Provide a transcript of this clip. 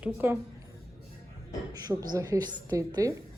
Штука, щоб захистити.